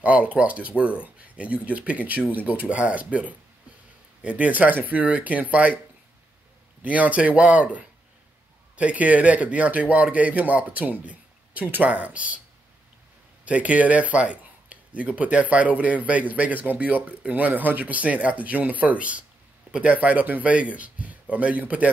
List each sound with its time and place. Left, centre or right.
0.0 s a man's voice: right
6.8 s a man's voice: right
13.5 s a man's voice: right